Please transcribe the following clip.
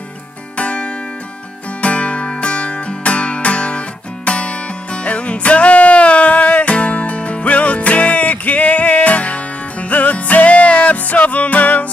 And I will dig in the depths of my